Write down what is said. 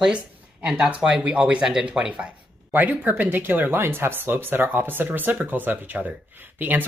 Place, and that's why we always end in 25. Why do perpendicular lines have slopes that are opposite reciprocals of each other? The answer